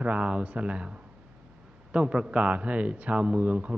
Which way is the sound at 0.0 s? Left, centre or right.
Right.